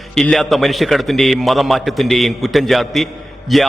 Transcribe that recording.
ഇല്ലാത്ത മനുഷ്യക്കടത്തിന്റെയും മതം മാറ്റത്തിന്റെയും കുറ്റം ചാർത്തി.